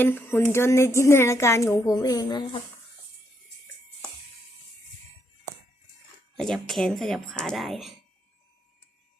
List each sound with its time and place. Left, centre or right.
0.0 s speech: centre
6.3 s speech: centre